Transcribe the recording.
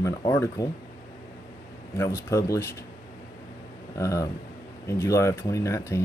An article that was published in July of 2019.